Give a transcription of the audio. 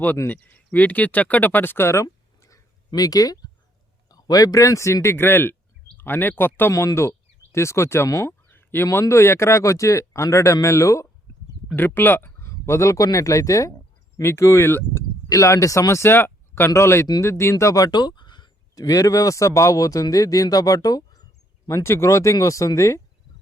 పోతుంది. వీటికి చక్కటి పరిష్కారం మీకు వైబ్రెన్స్ ఇంటిగ్రల్ అనే కొత్త మందు తీసుకొచ్చాము. ఈ మందు ఎకరాకు వచ్చి 100 ml డ్రిప్లో వదులుకున్నట్లయితే మీకు ఇలాంటి సమస్య కంట్రోల్ అవుతుంది. దీంతోపాటు వేరు వ్యవస్థ బాగుపోతుంది. దీంతోపాటు మంచి గ్రోతింగ్ వస్తుంది.